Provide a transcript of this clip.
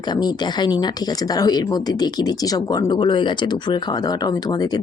আমি দেখাইনি না, ঠিক আছে, দাঁড়াও এর মধ্যে দেখিয়ে দিচ্ছি। সব গন্ডগোল হয়ে গেছে। দুপুরের খাওয়া দাওয়াটাও আমি তোমাদেরকে।